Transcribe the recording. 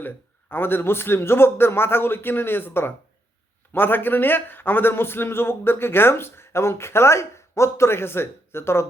আমাদের মুসলিম যুবকদের মাথাগুলো কিনে নিয়েছে তারা। মাথা কিনে নিয়ে আমাদের মুসলিম যুবকদেরকে গেমস এবং খেলায় মত্ত রেখেছে যে তোরা।